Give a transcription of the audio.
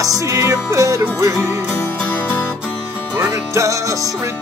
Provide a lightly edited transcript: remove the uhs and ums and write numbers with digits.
See a better way where dust.